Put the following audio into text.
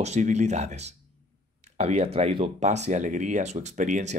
Posibilidades. Había traído paz y alegría a su experiencia.